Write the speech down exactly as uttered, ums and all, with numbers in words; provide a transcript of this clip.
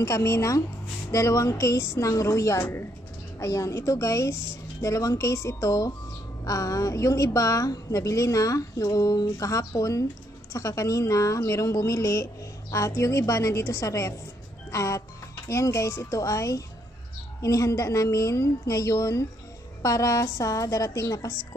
Kami ng dalawang case ng Royal. Ayan, ito guys, dalawang case ito. Uh, yung iba, nabili na noong kahapon, tsaka kanina, merong bumili. At yung iba nandito sa ref. At ayan guys, ito ay inihanda namin ngayon para sa darating na Pasko.